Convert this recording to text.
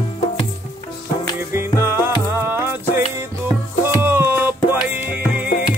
তুমি বিনা যেই দুঃখ পাই।